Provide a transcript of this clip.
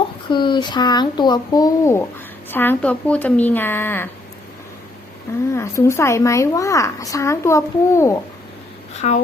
คือช้างตัวผู้ ช้างตัวผู้จะมีงา สงสัยไหมว่าช้างตัวผู้ เขา